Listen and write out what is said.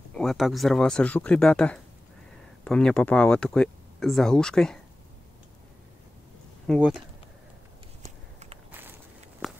Вот так взорвался жук, ребята. По мне попал вот такой заглушкой. Вот.